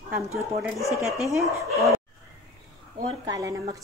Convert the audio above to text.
अमचूर powder जिसे कहते हैं, और काला नमक।